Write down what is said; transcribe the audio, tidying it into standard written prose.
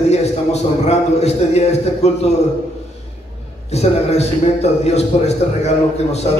Día estamos honrando, este día, este culto es el agradecimiento a Dios por este regalo que nos ha